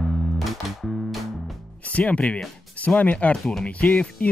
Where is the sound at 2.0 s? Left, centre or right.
Left.